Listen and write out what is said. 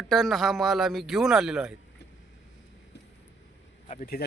Ton हा माल आम्ही घेऊन आलेलो आहे. अभी.